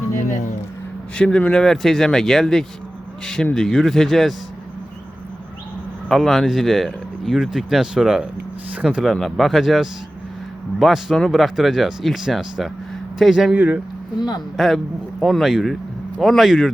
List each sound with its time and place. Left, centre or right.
1.1 s speech: centre
6.1 s speech: centre
9.1 s speech: centre
13.5 s speech: centre
14.2 s speech: left
14.5 s speech: centre